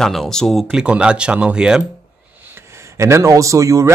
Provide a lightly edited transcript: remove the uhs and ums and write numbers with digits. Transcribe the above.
Channel. So we'll click on add channel here. And then also you